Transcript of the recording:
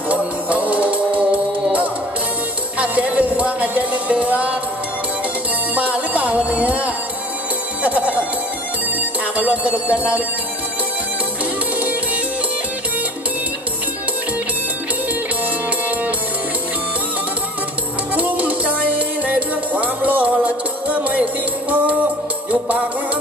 คนโต อาเจ๊หนึ่งว่าไงเจ๊หนึ่งเดือน มาหรือเปล่าวันนี้ มาร่วมสนุกกันนะ ภูมิใจในเรื่องความหล่อละเชื่อไม่ทิ้งพ่ออยู่ปากน้ำ